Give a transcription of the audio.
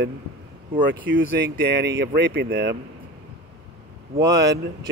Who are accusing Danny of raping them. One,